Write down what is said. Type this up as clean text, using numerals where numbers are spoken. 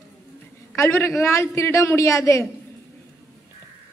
கள்வர்களால் திருட முடியாது.